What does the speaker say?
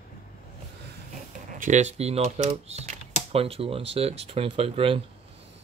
JSB Knockouts, 0.216, 25 grain.